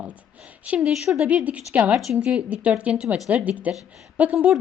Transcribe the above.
Şimdi şurada bir dik üçgen var. Çünkü dikdörtgenin tüm açıları diktir. Bakın burada.